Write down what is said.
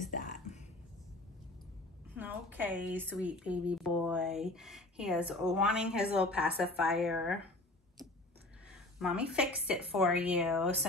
That. Okay, sweet baby boy. He is wanting his little pacifier. Mommy fixed it for you. So